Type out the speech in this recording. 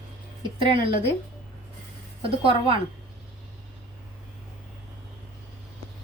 ഇത്രയാണുള്ളത്. അത് കുറവാണ്.